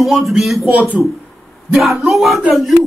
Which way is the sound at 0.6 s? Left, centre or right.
Right.